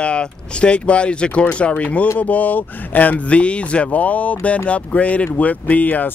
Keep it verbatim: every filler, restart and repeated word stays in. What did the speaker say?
Uh, stake bodies, of course, are removable, and these have all been upgraded with the uh,